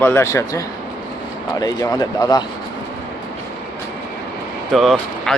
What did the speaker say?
গোপাল দাস আছে, আর এই যে আমাদের দাদা। তো।